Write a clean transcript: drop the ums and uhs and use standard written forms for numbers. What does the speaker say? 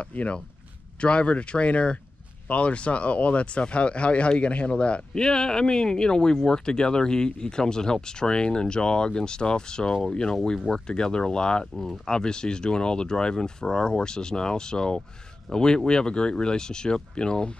You know, driver to trainer, father to son, all that stuff. How are you going to handle that? Yeah, I mean, you know, we've worked together. He comes and helps train and jog and stuff. So, you know, we've worked together a lot, and obviously he's doing all the driving for our horses now. So we have a great relationship, you know.